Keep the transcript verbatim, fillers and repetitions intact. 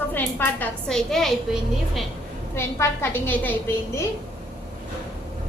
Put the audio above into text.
Front part Tux అయితే అయిపోయింది. Front front part cutting అయితే అయిపోయింది.